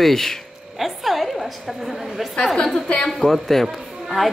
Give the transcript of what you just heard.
Peixe. É sério, acho que tá fazendo aniversário. Faz quanto tempo? Quanto tempo? Ai,